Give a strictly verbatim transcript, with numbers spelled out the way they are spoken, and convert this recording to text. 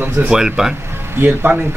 Entonces, Fue el PAN. Y el PAN en